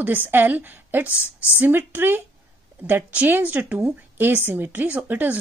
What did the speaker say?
This L, its symmetry that changed to asymmetry, so it is